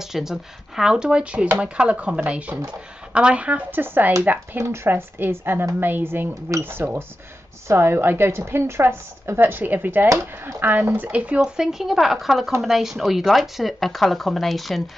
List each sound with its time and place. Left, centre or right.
0.0 s a woman's voice: centre